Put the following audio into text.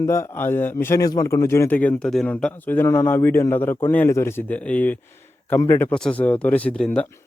Mission use ಮಾಡಿಕೊಂಡು ಜೇನು ತೆಗೆಯುವಂಥದ್ದು ಏನುಂಟ, so ಇದನ್ನು ನಾನು ಆ ವಿಡಿಯೋ ಅದರ ಕೊನೆಯಲ್ಲಿ ತೋರಿಸಿದ್ದೆ, ಈ ಕಂಪ್ಲೀಟ್ ಪ್ರೊಸೆಸ್ ತೋರಿಸಿದ್ರಿಂದ.